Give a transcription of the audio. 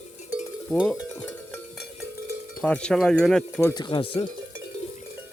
Bu parçala yönet politikası.